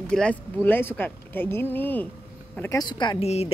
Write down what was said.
Jelas bule suka kayak gini. Mereka suka di.